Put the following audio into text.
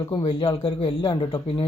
വലിയ ആൾക്കാർക്കും എല്ലാം ഉണ്ട് കേട്ടോ. പിന്നെ.